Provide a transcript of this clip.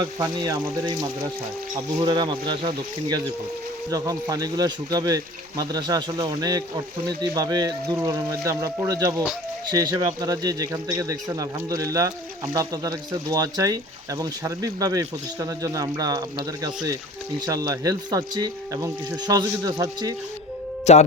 পানি আমাদের এই মাদ্রাসায়, আবু হুরায়রা মাদ্রাসা, দক্ষিণ গাজীপুর। যখন পানিগুলো শুকাবে, মাদ্রাসা আসলে অনেক অর্থনৈতিকভাবে দুর্বলের মধ্যে আমরা পড়ে যাব। সেই হিসেবে আপনারা যে যেখান থেকে দেখছেন, আলহামদুলিল্লাহ, আমরা আপনাদের কাছে দোয়া চাই এবং সার্বিকভাবে এই প্রতিষ্ঠানের জন্য আমরা আপনাদের কাছে ইনশাল্লাহ হেল্প চাচ্ছি এবং কিছু সহযোগিতা চাচ্ছি। চার।